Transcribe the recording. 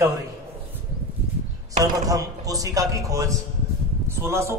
सर्वप्रथम कोशिका की खोज 1600।